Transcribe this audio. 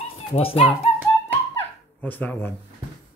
What's that? What's that one?